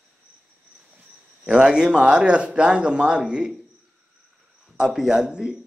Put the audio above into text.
ඒ වගේම ආර්ය අෂ්ටාංග මාර්ගේ අපි යද්දි.